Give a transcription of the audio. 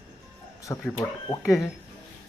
सब report okay है।